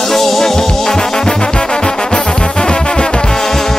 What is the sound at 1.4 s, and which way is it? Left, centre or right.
Music, left.